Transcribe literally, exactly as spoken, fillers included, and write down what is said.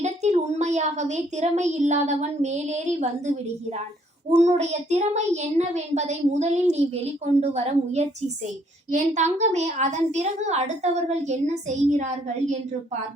இடத்தில் உண்மையாகவே திறமை இல்லாதவன் மேலேறி வந்து விடுகிறான். உன்னுடைய திறமை என்னவென்பதை முதலில் நீ வெளிக்கொண்டு வர முயற்சி செய் என் தங்கமே. அதன் பிறகு அடுத்தவர்கள் என்ன செய்கிறார்கள் என்று பார்.